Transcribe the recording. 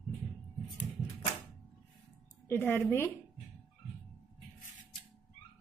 इधर भी।